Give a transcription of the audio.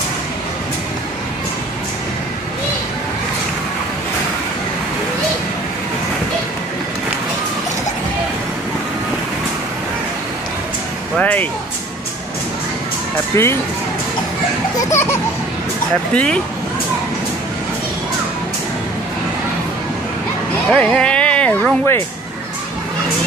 Wait. Happy? Happy? Hey, hey, hey, wrong way.